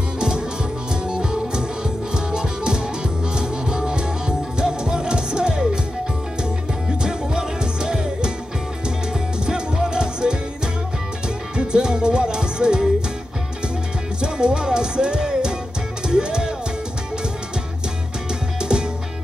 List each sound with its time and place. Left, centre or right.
1.0 s music: centre
7.0 s music: centre
9.5 s music: centre
11.5 s music: right
14.2 s music: right
18.6 s music: right